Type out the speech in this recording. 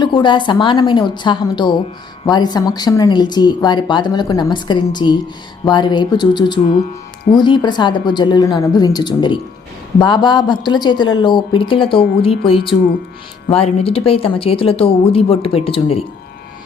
కూడా సమానమైన ఉత్సాహంతో వారి సమక్షమున నిలిచి వారి పాదములకు నమస్కరించి వారి వైపు చూచుచూ ఊదీ ప్రసాదపు జల్లులను అనుభవించుచుండిరి. బాబా భక్తుల చేతులలో పిడికిళ్లతో ఊదీ పోయిచూ వారి నుదుటిపై తమ చేతులతో ఊదీ బొట్టు పెట్టుచుండిరి.